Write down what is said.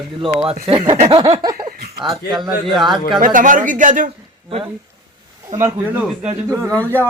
દર્દીલો અવાજ છે ને આજકાલના જે આજકાલના તમારું ગીત ગાજો, તમારું ખુદનું ગીત ગાજો. પેલું રણુજા.